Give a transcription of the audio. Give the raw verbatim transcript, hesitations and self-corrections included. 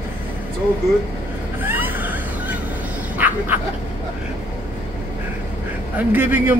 It's all good. I'm giving you.